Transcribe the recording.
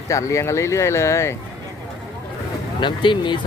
จัดเรียงกันเรื่อยๆเลย น้ำจิ้มมี